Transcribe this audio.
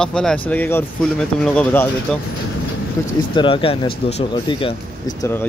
Half वाला ऐसे लगेगा और फुल में तुम लोगों को बता देता हूँ कुछ इस तरह का NS 200 का, ठीक है, इस तरह का।